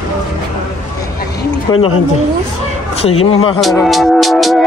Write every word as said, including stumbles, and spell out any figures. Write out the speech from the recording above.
Bueno, gente, seguimos más adelante.